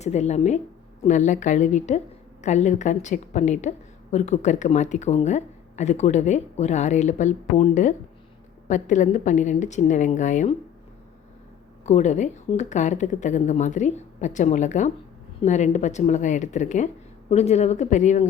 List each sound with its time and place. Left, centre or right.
0.0 s a woman's voice: left
11.9 s a woman's voice: left